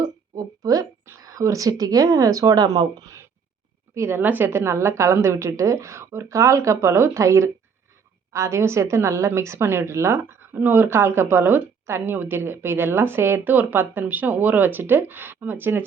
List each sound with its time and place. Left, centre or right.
0.3 s a sound: right
1.2 s speech: right
3.9 s speech: right
4.2 s a woman's voice: right
12.1 s speech: right